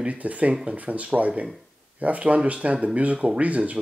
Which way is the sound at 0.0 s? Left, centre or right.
Right.